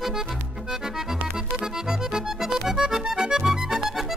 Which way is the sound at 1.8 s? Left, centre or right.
Centre.